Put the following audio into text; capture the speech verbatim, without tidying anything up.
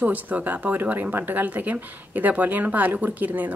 ചോദിച്ചു നോക്കുക. അപ്പോൾ അവർ പറയും പണ്ട് കാലത്തേക്കും ഇതേപോലെയാണ് പാല് കുറുക്കിയിരുന്നതെന്ന്.